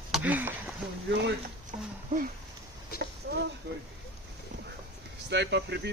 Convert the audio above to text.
Joj. Zdaj pa.